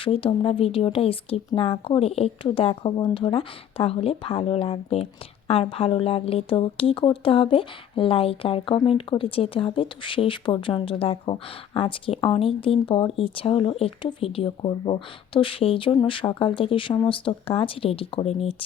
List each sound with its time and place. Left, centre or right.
0.0 s speech: left